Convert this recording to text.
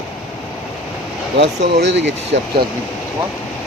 Biraz sonra oraya da geçiş yapacağız büyük ihtimal.